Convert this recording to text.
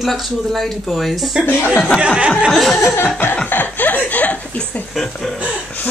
Luck to all the lady boys.